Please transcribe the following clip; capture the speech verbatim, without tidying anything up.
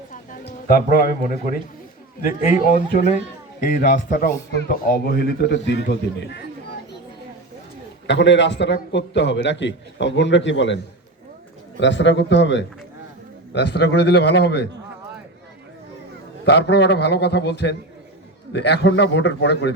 তারপরেও আমি মনে করি যে এই অঞ্চলে এই রাস্তাটা অত্যন্ত অবহেলিত, এটা দীর্ঘদিনের। এখন এই রাস্তাটা করতে হবে নাকি? আমার বোনরা কি বলেন, রাস্তাটা করতে হবে? রাস্তাটা করে দিলে ভালো হবে। তারপরেও একটা ভালো কথা বলছেন যে এখন না, ভোটের পরে করে।